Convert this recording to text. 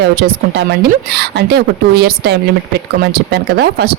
Save చేసుకుంటామండి. అంటే ఒక 2 years time limit పెట్టుకోమని చెప్పాను కదా. ఫస్ట్.